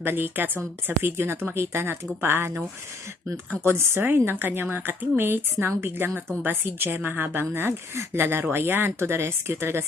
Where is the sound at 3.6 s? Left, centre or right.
Right.